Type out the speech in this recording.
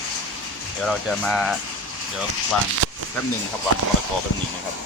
เดี๋ยวเราจะมา เดี๋ยววางแป๊บหนึ่งครับวางมะละกอแป๊บหนึ่งนะครับ